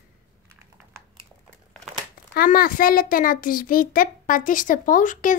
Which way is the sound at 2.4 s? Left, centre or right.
Left.